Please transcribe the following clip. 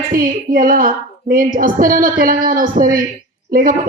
ఇలా నేను చేస్తానన్న తెలంగాణ వస్తుంది, లేకపోతే.